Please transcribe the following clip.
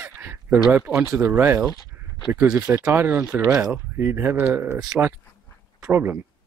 the rope onto the rail, because if they tied it onto the rail, he'd have a slight problem.